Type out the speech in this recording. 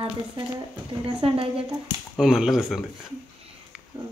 നാദസ്വരം രസമുണ്ടോ ചേട്ടാ? ഓ, നല്ല രസമുണ്ട്.